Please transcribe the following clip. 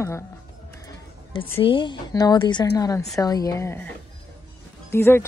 Let's see. No, these are not on sale yet. These are